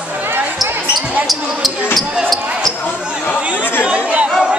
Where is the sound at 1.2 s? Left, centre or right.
Centre.